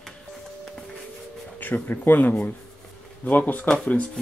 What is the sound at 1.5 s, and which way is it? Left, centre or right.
Speech, left.